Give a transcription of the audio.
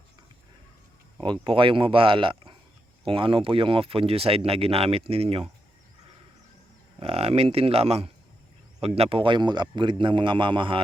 Huwag po kayong mabahala kung ano po yung fungicide na ginamit ninyo. Maintain lamang. Huwag na po kayong mag-upgrade ng mga mamahalin.